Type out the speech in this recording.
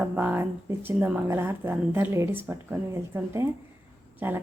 బాగా అనిపించిందో మంగళహారతి అందరు లేడీస్ పట్టుకొని వెళ్తుంటే చాలా.